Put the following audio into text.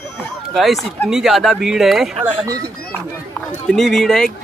Guys इतनी ज़्यादा भीड़ है, इतनी भीड़ है।